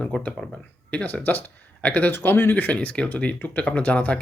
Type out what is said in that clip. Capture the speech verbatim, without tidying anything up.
করতে পারবেন, ঠিক আছে? জাস্ট একটা হচ্ছে কমিউনিকেশন স্কিল যদি টুকটাক আপনার জানা থাকে।